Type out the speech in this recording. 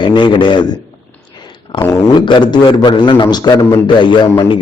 பயனே கிடையாது. அவங்கவுங்களுக்கு கருத்து வேறுபாடுன்னா நமஸ்காரம் பண்ணிட்டு ஐயா மன்னிக்க.